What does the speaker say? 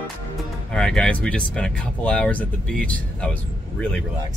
All right, guys, we just spent a couple hours at the beach. That was really relaxing.